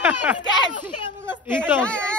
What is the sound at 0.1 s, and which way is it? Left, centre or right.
Speech, centre.